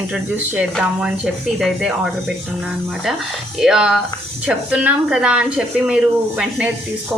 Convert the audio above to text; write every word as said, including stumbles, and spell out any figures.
Introduce చేద్దాము అని చెప్పి ఇదైతే ఆర్డర్ పెట్టుకున్నాను అనమాట. చెప్తున్నాం కదా అని చెప్పి మీరు వెంటనే తీసుకో.